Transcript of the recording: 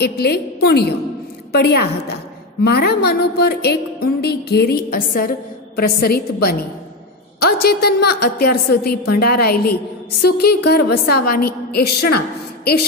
એટલે પુણ્ય પડ્યા હતા. મારા મન ઉપર એક ઊંડી ઘેરી અસર પ્રસરિત બની. અચેતનમાં અત્યાર સુધી ભંડારાયેલી સુખી ઘર વસાવવાની એષણા.